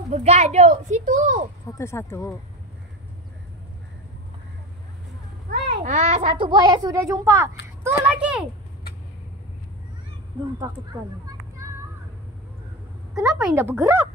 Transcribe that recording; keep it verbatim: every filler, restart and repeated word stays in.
Bergaduh. Situ. Satu-satu. Ah, satu buaya sudah jumpa. Tu lagi. Duh, takut kali. Kenapa inda bergerak?